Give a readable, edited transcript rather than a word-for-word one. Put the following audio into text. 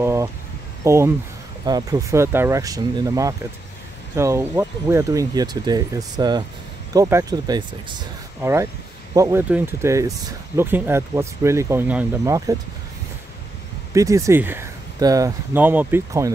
Own preferred direction in the market. So what we are doing here today is go back to the basics. All right, what we're doing today is looking at what's really going on in the market. BTC, the normal Bitcoin.